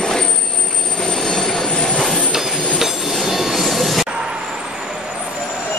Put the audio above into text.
(no speech)